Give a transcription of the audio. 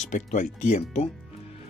Respecto al tiempo.